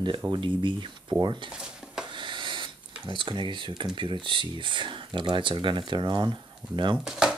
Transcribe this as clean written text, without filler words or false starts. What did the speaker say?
The ODB port. Let's connect it to the computer to see if the lights are gonna turn on or no.